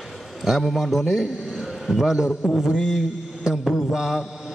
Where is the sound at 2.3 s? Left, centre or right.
Left.